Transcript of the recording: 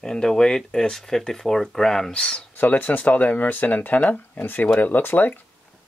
And the weight is 54 grams. So let's install the Immersun antenna and see what it looks like.